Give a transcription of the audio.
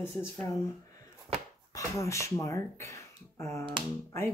This is from Poshmark. I